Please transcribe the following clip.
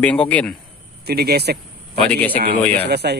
Bengkokin. Itu digesek. Oh, digesek dulu ya. Selesai.